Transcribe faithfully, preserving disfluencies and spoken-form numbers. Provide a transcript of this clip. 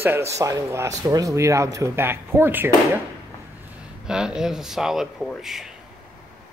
Set of sliding glass doors lead out into a back porch area. That is a solid porch.